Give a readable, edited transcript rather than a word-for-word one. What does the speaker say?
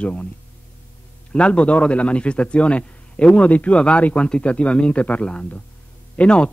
L'albo d'oro della manifestazione è uno dei più avari quantitativamente parlando. È noto.